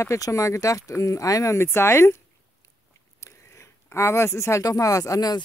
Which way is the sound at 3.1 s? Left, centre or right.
Left.